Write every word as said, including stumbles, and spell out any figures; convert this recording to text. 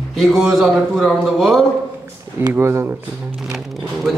He goes on a tour around the world. He goes on a tour. With